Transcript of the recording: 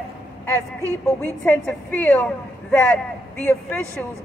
As people, we tend to feel that the officials